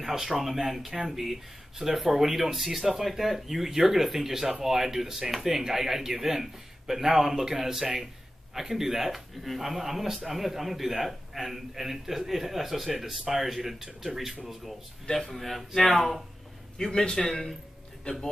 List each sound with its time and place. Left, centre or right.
0.0 s speech: centre
15.0 s speech: centre
16.7 s a man's voice: centre
18.1 s a man's voice: left